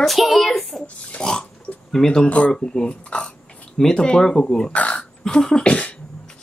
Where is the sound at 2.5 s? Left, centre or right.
Centre.